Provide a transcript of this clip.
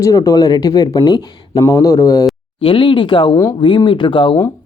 012 rectifier பண்ணி நம்ம வந்து ஒரு எல்இடிக்காகவும் வி மீட்டருக்காகவும்.